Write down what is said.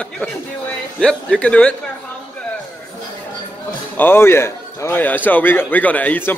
You can do it. Yep, you can do it. Hunger. Oh yeah, oh yeah. So we're going to eat some.